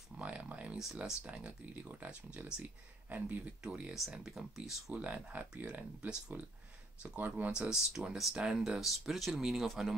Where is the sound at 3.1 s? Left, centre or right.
Right.